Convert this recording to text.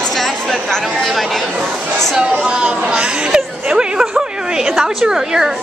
Mustache, but I don't believe I do. So, Wait, wait, wait, wait. Is that what you wrote your